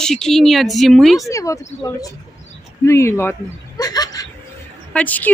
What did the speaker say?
Щеки не от зимы. У нас не было таких лавочек. Ну и ладно. Очки.